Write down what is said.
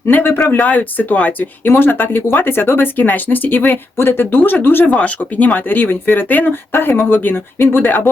Не виправляють ситуацію. І можна так лікуватися до безкінечності, і ви будете дуже-дуже важко піднімати рівень феритину та гемоглобіну. Він буде або